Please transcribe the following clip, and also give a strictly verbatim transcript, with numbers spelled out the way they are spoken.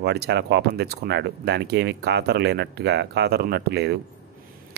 వాడు చాలా కోపం తెచ్చుకున్నాడు. దానికి ఏమీ ఖాతరు లేనట్టుగా ఖాతరున్నట్టు లేదు.